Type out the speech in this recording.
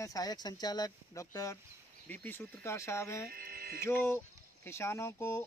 सहायक संचालक doctor BP सूत्रकार साहब हैं, जो किसानों को।